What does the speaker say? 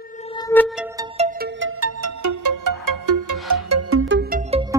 (no speech)